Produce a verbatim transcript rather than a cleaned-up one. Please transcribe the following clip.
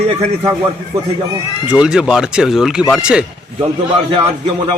এখানে থাকবো, আর কি কোথায় যাবো? জল যে বাড়ছে, জল কি বাড়ছে? জল তো বাড়ছে আজকে মোটামুটি।